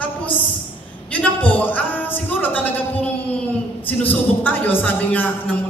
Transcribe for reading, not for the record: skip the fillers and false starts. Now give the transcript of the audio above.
Tapos, yun na po, siguro talaga pong sinusubok tayo, sabi nga ng